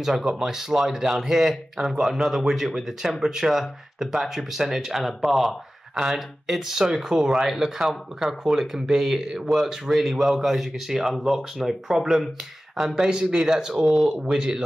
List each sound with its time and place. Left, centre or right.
0.0 s speech: centre
13.1 s speech: centre